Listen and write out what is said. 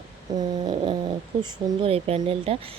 খুব সুন্দর এই প্যান্ডেলটা।